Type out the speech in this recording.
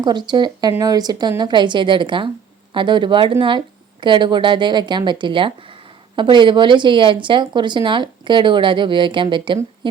കുറച്ച് എണ്ണ ഒഴിച്ചിട്ടൊന്ന് ഫ്രൈ ചെയ്തെടുക്കാം. അത് ഒരുപാട് നാൾ കേടുകൂടാതെ വെക്കാൻ പറ്റില്ല. അപ്പോൾ ഇതുപോലെ ചെയ്യാന്ന് വെച്ചാൽ കുറച്ച് നാൾ കേടുകൂടാതെ ഉപയോഗിക്കാൻ പറ്റും.